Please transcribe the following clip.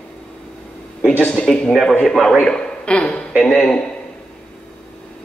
It never hit my radar. And then.